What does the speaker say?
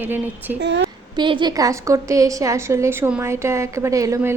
মেলে নিচ্ছি। পেজে কাজ করতে এসে আসলে সময়টা একেবারে এলোমেলো।